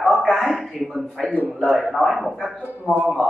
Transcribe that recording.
Có cái thì mình phải dùng lời nói một cách rất ngon ngọt.